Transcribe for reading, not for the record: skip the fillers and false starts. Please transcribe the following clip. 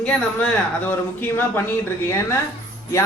இங்கே நம்ம அதை ஒரு முக்கியமாக பண்ணிக்கிட்டு இருக்கு. ஏன்னா